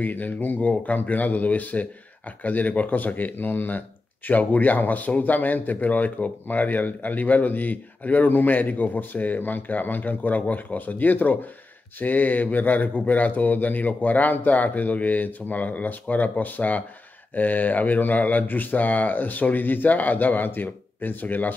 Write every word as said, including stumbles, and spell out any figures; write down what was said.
Nel lungo campionato dovesse accadere qualcosa che non ci auguriamo assolutamente, però ecco, magari a, a livello di, a livello numerico forse manca, manca ancora qualcosa. Dietro, se verrà recuperato Danilo Quaranta, credo che insomma la, la squadra possa eh, avere una, la giusta solidità. Davanti penso che la